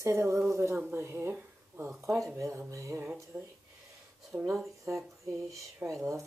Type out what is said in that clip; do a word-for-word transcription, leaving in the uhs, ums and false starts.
Did a little bit on my hair. Well, quite a bit on my hair actually. So I'm not exactly sure I love.